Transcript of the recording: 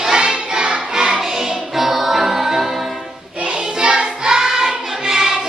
End up having corn. It's just like a magic.